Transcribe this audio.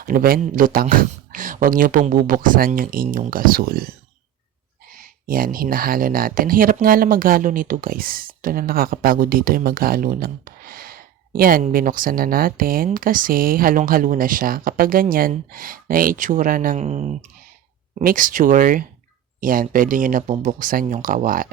Ano ba yan? Lutang. Huwag nyo pong bubuksan yung inyong gasul. Yan, hinahalo natin. Hirap nga lang maghalo nito, guys. Ito na nakakapagod dito yung maghalo ng... Yan, binuksan na natin kasi halong-halo na siya. Kapag ganyan, na itsura ng mixture, yan, pwede nyo na pong buksan yung